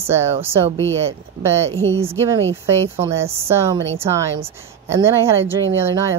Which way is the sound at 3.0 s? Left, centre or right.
Centre.